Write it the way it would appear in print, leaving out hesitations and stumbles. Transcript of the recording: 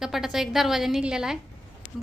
कपाटाचा एक दरवाजा निघलेला आहे.